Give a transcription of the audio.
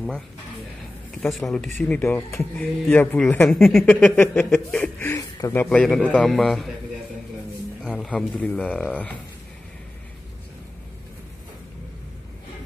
Kita selalu di sini, Dok, tiap bulan. Karena pelayanan utama. Alhamdulillah.